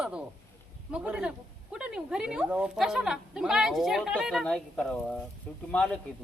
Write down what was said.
मग कुठे टाकू? कुठे नेऊ? घरी नेऊ? कशाला? तुम्ही बायांची छेड अहो, तसं काढायला? नाही की करावा, शेवटी मालक आहे.